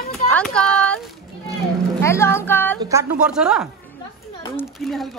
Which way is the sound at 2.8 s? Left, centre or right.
Centre.